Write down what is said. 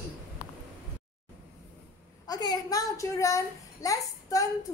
Okay, now children, let's turn to